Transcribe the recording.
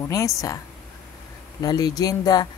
Japonesa. La leyenda.